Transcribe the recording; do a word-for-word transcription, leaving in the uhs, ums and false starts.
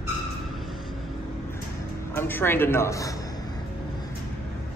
I'm trained enough.